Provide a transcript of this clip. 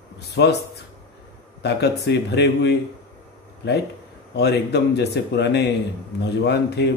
स्वस्थ, ताकत से भरे हुए, राइट, और एकदम जैसे पुराने नौजवान थे।